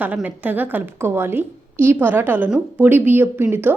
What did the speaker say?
చాలా మెత్తగా కలుపుకోవాలి. ఈ పరాటాలను పొడి బియ్యం పిండితో.